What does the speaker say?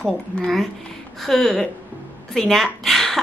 6 นะ คือ สีเนี้ย